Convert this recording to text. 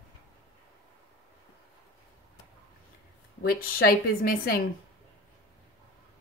Which shape is missing?